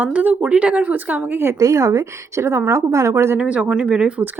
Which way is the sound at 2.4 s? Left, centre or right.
Right.